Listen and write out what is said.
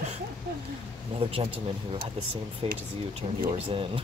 Another gentleman who had the same fate as you turned yours in.